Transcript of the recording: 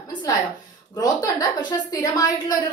മനസ്സിലായോ? ഗ്രോത്ത് ഉണ്ട്, പക്ഷെ സ്ഥിരമായിട്ടുള്ള ഒരു